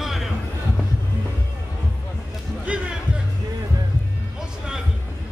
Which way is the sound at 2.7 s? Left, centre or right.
Centre.